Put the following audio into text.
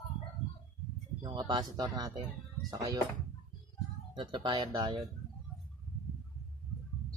Yung capacitor natin, saka yung rectifier diode.